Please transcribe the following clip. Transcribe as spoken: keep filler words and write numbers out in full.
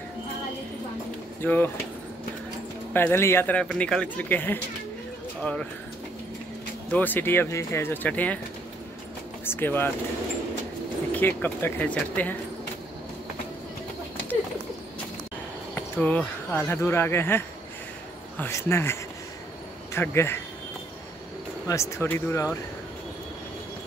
जो पैदल ही यात्रा पर निकल चुके हैं और दो सिटी अभी है जो चढ़े हैं। उसके बाद देखिए कब तक है चढ़ते हैं। तो आधा दूर आ गए हैं और इतना में थक गए, बस थोड़ी दूर और।